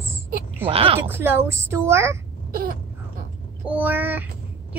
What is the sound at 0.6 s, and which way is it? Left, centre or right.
Speech, right.